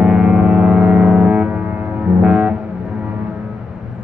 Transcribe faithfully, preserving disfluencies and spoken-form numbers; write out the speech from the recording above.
(no speech)